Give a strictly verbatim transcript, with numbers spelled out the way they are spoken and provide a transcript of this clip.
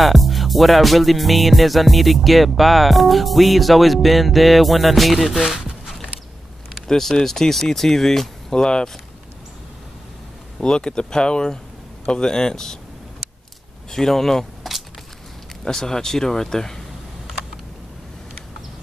What I really mean is I need to get by. Weed's always been there when I needed it. This is T C T V live. Look at the power of the ants. If you don't know, that's a hot Cheeto right there.